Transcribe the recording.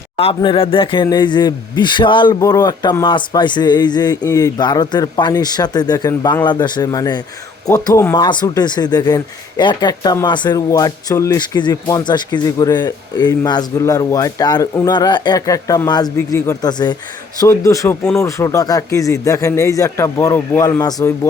আপনারা দেখেন এই যে বিশাল বড় একটা মাছ পাইছে। এই যে এই ভারতের পানির সাথে দেখেন বাংলাদেশে মানে কত মাছ উঠেছে। দেখেন এক একটা মাছের ওয়াট 40 KG 50 KG করে এই মাছগুলার ওয়াট। আর ওনারা এক একটা মাছ বিক্রি করতেছে 1400-1500 টাকা কেজি। দেখেন এই যে একটা বড় বোয়াল মাছ, ওই।